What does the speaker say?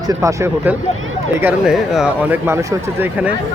পাশে হোটেল, এই কারণে অনেক মানুষ হচ্ছে যে এখানে।